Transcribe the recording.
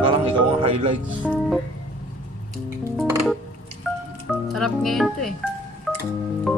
Parang ikaw ang highlights. Sarap ngayon to eh.